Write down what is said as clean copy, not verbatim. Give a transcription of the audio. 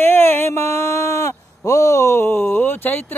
ప్రేమ ఓ Chaitra.